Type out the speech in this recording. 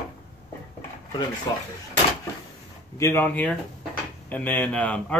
Put it in the slot first. Get it on here, and then I